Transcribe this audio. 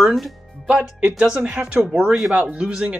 But it doesn't have to worry about losing